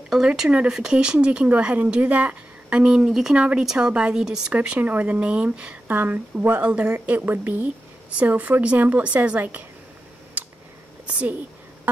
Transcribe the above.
Alerts or notifications, you can go ahead and do that. I mean, you can already tell by the description or the name what alert it would be. So, for example, it says like, let's see.